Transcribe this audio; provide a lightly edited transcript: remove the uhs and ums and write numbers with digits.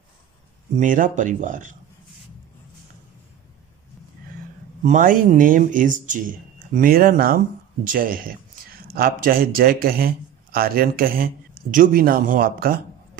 मेरा परिवार। My name is Jay, मेरा नाम जय है। आप चाहे जय कहें, आर्यन कहें, जो भी नाम हो आपका।